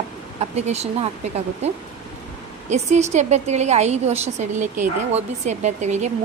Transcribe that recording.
ಅಪ್ಲಿಕೇಶನ್ನ ಹಾಕಬೇಕಾಗುತ್ತೆ. SC ST ಅಭ್ಯರ್ಥಿಗಳಿಗೆ 5 ವರ್ಷ ಸಡಿಲಿಕೆ ಇದೆ. OBC ಅಭ್ಯರ್ಥಿಗಳಿಗೆ.